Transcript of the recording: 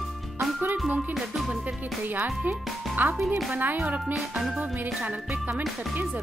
अंकुरित मूंग के लड्डू बनकर के तैयार हैं। आप इन्हें बनाएं और अपने अनुभव मेरे चैनल पे कमेंट करके जरूर।